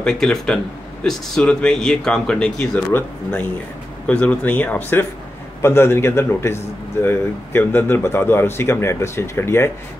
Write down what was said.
पे क्लिफ्टन, इस सूरत में ये काम करने की ज़रूरत नहीं है, कोई ज़रूरत नहीं है। आप सिर्फ 15 दिन के अंदर नोटिस के अंदर अंदर बता दो ROC का हमने एड्रेस चेंज कर लिया है।